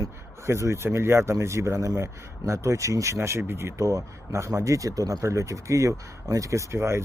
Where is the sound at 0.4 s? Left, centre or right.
Right.